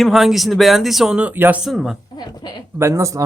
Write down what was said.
Kim hangisini beğendiyse onu yazsın mı? Evet. Ben nasıl